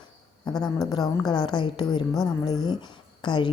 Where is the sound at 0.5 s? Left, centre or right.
Centre.